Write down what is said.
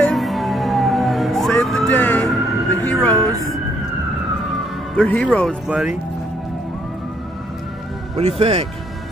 Save the day. The heroes. They're heroes, buddy. What do you think?